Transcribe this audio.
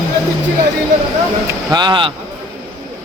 हा हा.